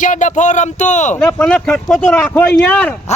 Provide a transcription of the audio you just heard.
ડફો રમતો. એટલે પણ ખટકો તો રાખો યાર.